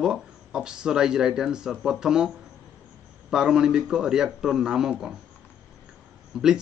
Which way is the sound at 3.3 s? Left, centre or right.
Centre.